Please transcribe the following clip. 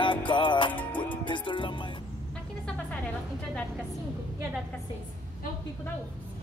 Aqui nessa passarela, entre a Didática 5 e a Didática 6, é o pico da UFES.